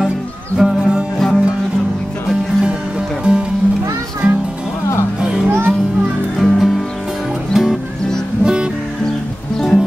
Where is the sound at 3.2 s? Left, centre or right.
Centre.